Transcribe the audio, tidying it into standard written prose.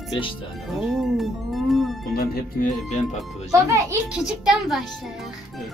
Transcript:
5 tane var. Bunların hepsini ben patlatacağım. Baba, ilk küçükten başlayak. Evet.